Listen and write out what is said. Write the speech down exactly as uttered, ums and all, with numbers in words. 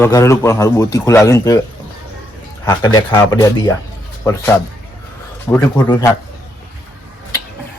વઘારેલું પણ સારું બહુ તીખું લાગે ને તે હાકડિયા ખાવા પડ્યા દિયા પ્રસાદ, બહુ ખોટું શાક.